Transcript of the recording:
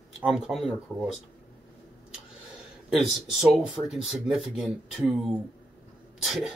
I'm coming across is so freaking significant to